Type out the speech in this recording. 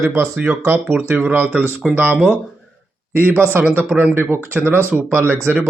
Bus యొక్క పూర్తి వివరాలు తెలుసుకుందాము. ఈ బస్ అనంతపురం డిపోకి చెందిన సూపర్ లగ్జరీ.